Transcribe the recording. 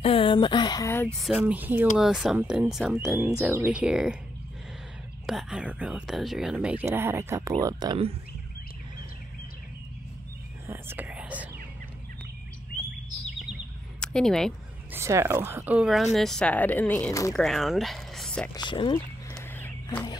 I had some Gila something somethings over here, but I don't know if those are gonna make it. I had a couple of them. That's grass. Anyway, so over on this side in the in-ground section, I